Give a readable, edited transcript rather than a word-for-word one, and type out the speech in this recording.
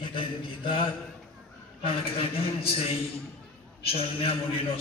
Identitar al credinței și al neamului nostru.